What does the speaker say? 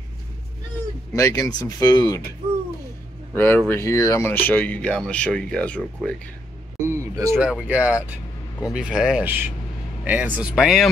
Making some food. Right over here, I'm gonna show you guys real quick. Food. That's right, we got corned beef hash and some Spam.